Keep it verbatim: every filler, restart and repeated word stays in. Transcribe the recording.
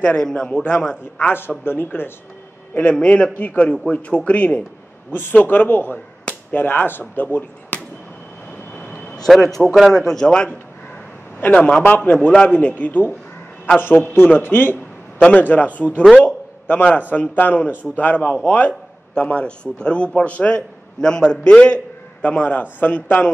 ત્યારે એમના મોઢામાંથી આ શબ્દ નીકળે છે. એટલે મેં નક્કી કર્યું, કોઈ છોકરીને ગુસ્સો કરવો હોય ત્યારે આ શબ્દ બોલી દે. સરે છોકરાને તો જવા દીધો, એના મા બાપને બોલાવીને કીધું, આ શોભતું નથી, તમે જરા સુધરો. તમારા સંતાનોને સુધારવા હોય તમારે સુધરવું પડશે. નંબર બે, તમારા સંતાનો.